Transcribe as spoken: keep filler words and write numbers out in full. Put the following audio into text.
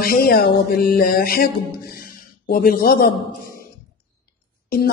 وبالحقد وبالغضب. إن.